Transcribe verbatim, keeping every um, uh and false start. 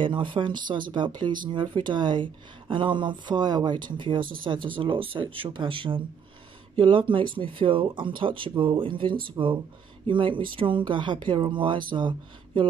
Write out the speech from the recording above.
I fantasize about pleasing you every day, and I'm on fire waiting for you. As I said, there's a lot of sexual passion. Your love makes me feel untouchable, invincible. You make me stronger, happier and wiser. Your